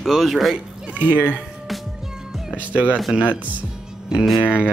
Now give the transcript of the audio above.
Goes right here. I still got the nuts in there. I got